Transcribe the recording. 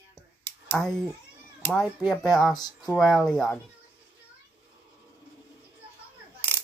I might be a bit Australian.